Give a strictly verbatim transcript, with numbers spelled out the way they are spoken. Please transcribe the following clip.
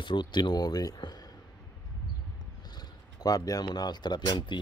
Frutti nuovi. Qua abbiamo un'altra piantina.